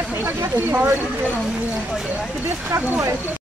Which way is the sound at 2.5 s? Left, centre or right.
Right.